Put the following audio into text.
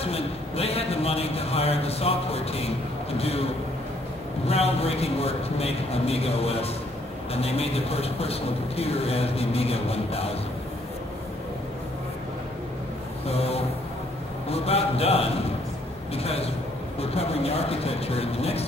They had the money to hire the software team to do groundbreaking work to make AmigaOS, and they made their first personal computer as the Amiga 1000. So we're about done because we're covering the architecture. In the next